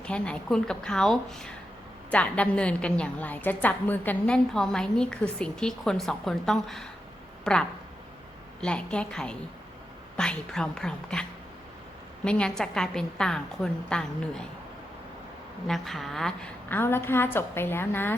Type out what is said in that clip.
แค่ไหนคุณกับเขา จะดำเนินกันอย่างไร จะจับมือกันแน่นพอไหมนี่คือสิ่งที่คนสองคนต้อง ปรับ และแก้ไข ไปพร้อมๆกัน ไม่งั้นจะกลายเป็นต่างคนต่างเหนื่อย นะคะ เอาละค่ะจบไปแล้วนะ